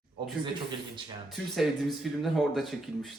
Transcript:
O bize çok ilginç gelmiş. Tüm sevdiğimiz filmler orada çekilmiş.